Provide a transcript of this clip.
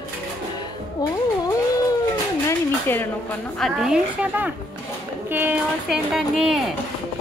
おお、何見てるのかな。あ、電車だ。京王線だね。